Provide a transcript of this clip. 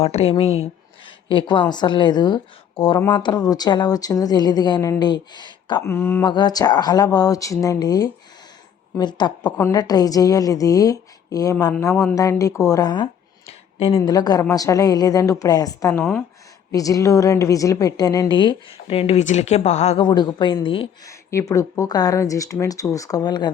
Water ఏమీ ఎక్కువ అవసరం లేదు. కూర మాత్రం రుచి ఎలా వచ్చిందో తెలియదు కానండి, కమ్మగా చాలా బాగా వచ్చిందండి. మీరు తప్పకుండా ట్రై చేయాలి ఇది. ఏమన్నా ఉందండి కూర. నేను ఇందులో గరం మసాలా వేయలేదండి, ఇప్పుడు వేస్తాను. విజిల్లు 2 విజిల్లు పెట్టానండి. 2 విజిలకే బాగా ఉడికిపోయింది. ఇప్పుడు ఉప్పు కారం అడ్జస్ట్మెంట్ చూసుకోవాలి కదా.